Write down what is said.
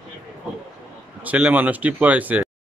ছেলে মানুষ টিপ পরাইছে।